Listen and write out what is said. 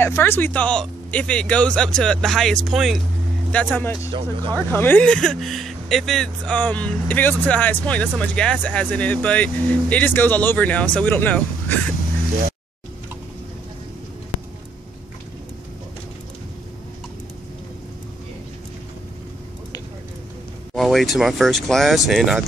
At first we thought if it goes up to the highest point, that's how much there's a car coming. If it goes up to the highest point, that's how much gas it has in it. But it just goes all over now, so we don't know. Yeah. My way to my first class, and I